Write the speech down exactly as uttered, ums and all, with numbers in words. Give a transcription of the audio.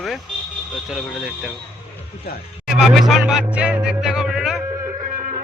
তো চলো ভিডিও দেখতে থাকো। বাপি সাউন্ড বাজছে, দেখতে থাকো ভিডিওটা।